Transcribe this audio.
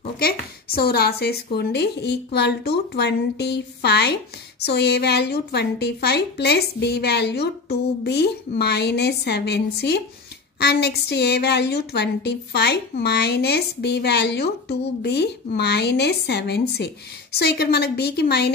Okay, so రాసేసుకోండి. Equal to 25. So a value 25 plus b value 2b minus 7c and next a value 25 minus b value 2b minus 7c. So ఇక్కడ మనకు బీకి minus.